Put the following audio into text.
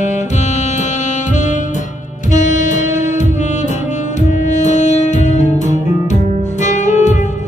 (no speech)